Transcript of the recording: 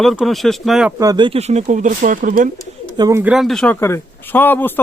ভালোর কোনো শেষ নাই। আপনারা দেখে শুনে কবুতর ক্রয় করবেন এবং গ্যারান্টি সহকারে সব।